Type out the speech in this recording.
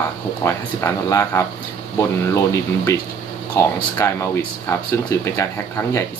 650 ล้านดอลลาร์ครับ บน Ronin Bridge ของ Sky Mavis ครับ ซึ่งถือเป็นการแฮ็กครั้งใหญ่ที่